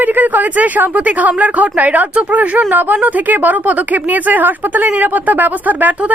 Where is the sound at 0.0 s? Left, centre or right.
Right.